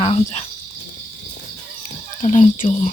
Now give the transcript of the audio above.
าวจ้ะ กำลังจูม